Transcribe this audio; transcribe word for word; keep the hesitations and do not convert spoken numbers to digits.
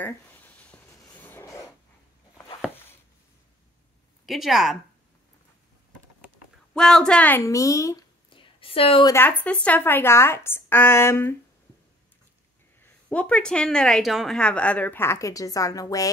Good job. Well done, me. So that's the stuff I got. Um, we'll pretend that I don't have other packages on the way.